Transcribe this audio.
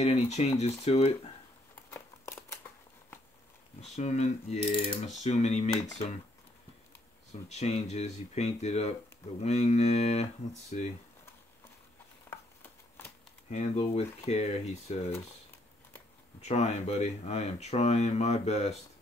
Any changes to it? I'm assuming he made some changes. He painted up the wing there. Let's see. Handle with care, he says. I'm trying, buddy. I am trying my best.